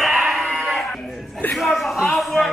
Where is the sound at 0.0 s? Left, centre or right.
Centre.